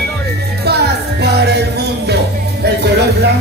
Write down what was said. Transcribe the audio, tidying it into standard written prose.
Paz para el mundo. El color blanco.